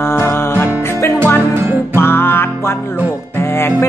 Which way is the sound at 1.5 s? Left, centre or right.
Right.